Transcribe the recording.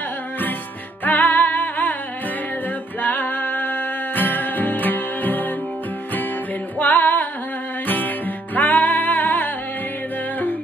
By the blood. I've been washed by the